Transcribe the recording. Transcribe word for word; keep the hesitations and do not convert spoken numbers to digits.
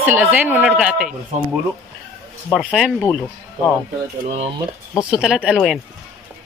الاذان ونرجع تاني. برفان بولو. برفان بولو. آه ثلاث ألوان هم. بصوا ثلاث ألوان.